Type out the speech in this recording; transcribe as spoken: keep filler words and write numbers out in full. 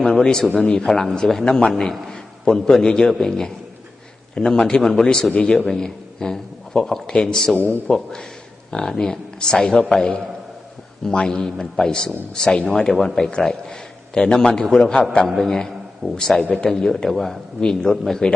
มันบริสุทธิ์มันมีพลังใช่ไหมน้ำมันเนี่ยปนเปื้อนเยอะๆเป็นไง แต่น้ำมันที่มันบริสุทธิ์เยอะๆเป็นไงนะพวกออกเทนสูงพวก อ่าเนี่ยใส่เข้าไป ไมมันไปสูง ใส่น้อยแต่ว่ามันไปไกล แต่น้ำมันที่คุณภาพต่ำเป็นไงโอ้ใส่ไปตั้งเยอะแต่ว่าวิ่งรถไม่เคย